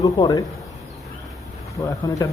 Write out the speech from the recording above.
পরে। তো এখন এটা।